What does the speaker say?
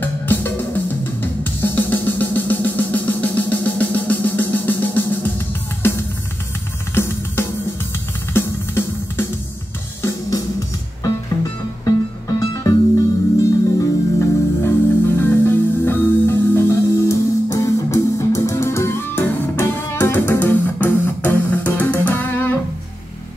(no speech)